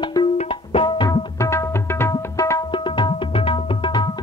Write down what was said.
(no speech)